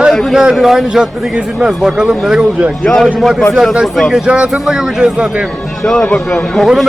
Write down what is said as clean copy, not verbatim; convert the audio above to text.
Her gün her gün aynı caddede gezilmez. Bakalım neler olacak. Yarın Cumartesi yaklaşsın, bakacağız bakalım. gece hayatını da göreceğiz zaten. İnşallah bakalım. Korona.